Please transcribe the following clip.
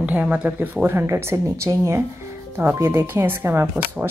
है, मतलब कि 400 से नीचे ही है। तो आप ये देखें, इसका मैं आपको स्वॉच।